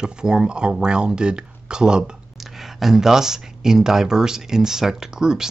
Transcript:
To form a rounded club, and thus in diverse insect groups.